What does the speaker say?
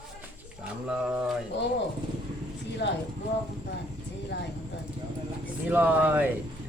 300 โอ้ 400 กว่าต้น 400 ต้น 400.